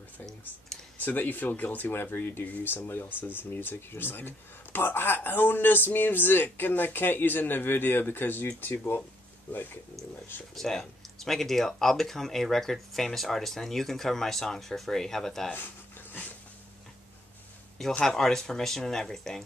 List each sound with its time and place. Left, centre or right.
0.9 s speech: left
10.5 s speech: centre
15.5 s dog: left
18.0 s speech: centre